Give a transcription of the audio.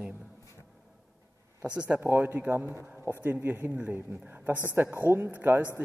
Das ist der Bräutigam, auf den wir hinleben. Das ist der Grund geistlicher.